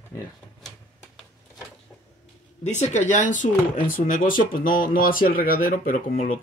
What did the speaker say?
Mira. Dice que allá en su negocio pues no hacía el regadero, pero como lo